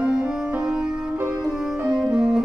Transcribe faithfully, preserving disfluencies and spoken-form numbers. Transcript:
(no speech)